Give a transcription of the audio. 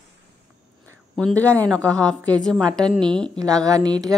ముందుగా నేను ఒక హాఫ్ కేజీ మటన్ని ఇలాగా నీట్గా